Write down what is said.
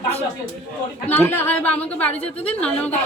নাহলে হয় বা আমাকে বাড়ি যেতে দিন, নাহলে আমাকে।